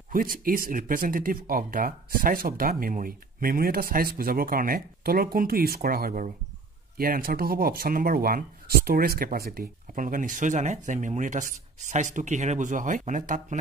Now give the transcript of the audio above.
Which is representative of the size of the memory? Memory এটা size বুজাবৰ কাৰণে তলৰ কোনটো ইউজ কৰা হয় বাৰু? ইয়াৰ এনচাৰটো হ'ব option number 1, storage capacity. আপোনালোকে নিশ্চয় জানে যে মেমৰি এটা চাইজটো কিহেৰে বুজোৱা হয়, মানে তাত মানে।